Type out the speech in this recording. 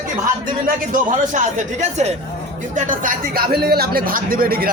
কি ভাত দিবি নাকি দো ভরসা আছে, ঠিক আছে, কিন্তু একটা জাতি গাভী লেগে গেলে আপনি ভাত দিবে।